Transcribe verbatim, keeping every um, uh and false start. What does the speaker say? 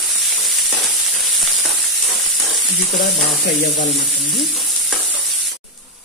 ఇవి కూడా బాగా ఫ్రై అవ్వాలన్నమాట అండి.